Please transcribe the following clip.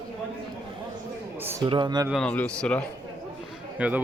Sıra nereden alıyor sıra? Ya da